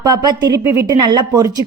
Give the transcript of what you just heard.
அப்பப்ப திருப்பி விட்டு நல்லா பொரிச்சு.